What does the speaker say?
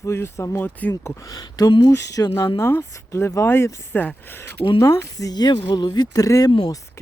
Свою самооцінку, тому що на нас впливає все. У нас є в голові три мозки.